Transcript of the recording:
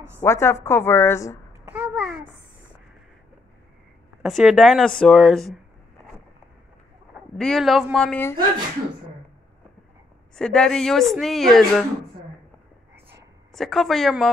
What have covers? Covers. That's your dinosaurs. Do you love mommy? Say, Daddy, you sneeze. Say, cover your mouth.